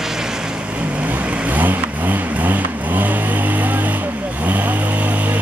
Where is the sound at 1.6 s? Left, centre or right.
Right.